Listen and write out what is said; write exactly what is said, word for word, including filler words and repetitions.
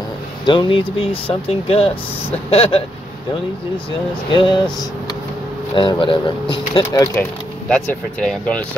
Don't need to be something Gus. Don't need to just guess. Uh, whatever. Okay, that's it for today. I'm going to.